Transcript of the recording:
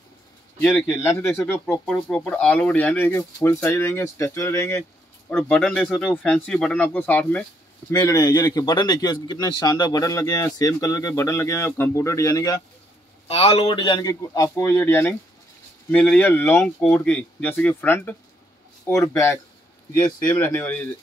ये देखिए लेंथ देख सकते हो, proper all over design रहेंगे, फुल साइज रहेंगे, स्ट्रेचर रहेंगे। और बटन देख सकते हो, फैंसी बटन आपको साथ में मिल रहे हैं। ये देखिए बटन देखिए, इसके कितने शानदार बटन लगे हैं, सेम कलर के बटन लगे हैं। कंप्यूटर डिजाइनिंग है, all over design की आपको ये डिजाइनिंग मिल रही है लॉन्ग कोट की, जैसे कि फ्रंट और बैक ये सेम रहने वाली है।